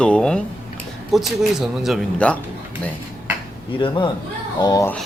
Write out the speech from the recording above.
동 꼬치구이 전문점입니다. 네. 이름은